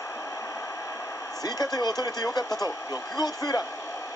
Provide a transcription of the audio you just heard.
追加点を取れてよかったと6号ツーラン。